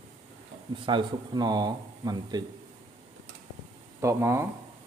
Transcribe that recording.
ម្សៅស៊ុបខ្នុរបន្តិចតបមក។